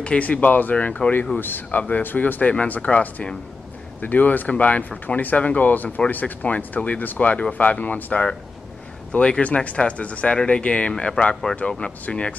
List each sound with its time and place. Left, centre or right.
0.0 s speech: left
1.4 s speech: left